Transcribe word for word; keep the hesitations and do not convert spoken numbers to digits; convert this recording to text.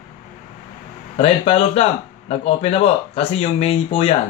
Red pilot lamp, nag-open na po kasi yung main po yan.